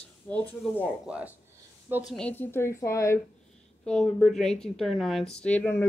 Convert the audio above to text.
Walter the Waddle class. Built in 1835, fell over bridge in 1839, stayed under